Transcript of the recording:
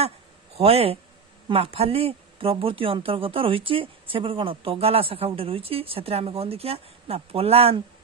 ହଏ, ମାଫାଲି ପ୍ରଭୃତି ଅନ୍ତର୍ଗତ ରହିଛି। ସେପରି କ'ଣ ତଗାଲା ଶାଖା ଗୋଟେ ରହିଛି। ସେଥିରେ ଆମେ କ'ଣ ଦେଖିବା ନା ପଲାନ।